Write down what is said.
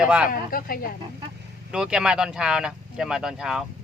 แต่ว่า ก็ขยัน ดูแกมาตอนเช้านะแกมาตอนเช้า